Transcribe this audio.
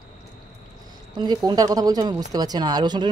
তুমি যে কোনটার কথা বলছো আমি বুঝতে পারছি না। রসুন।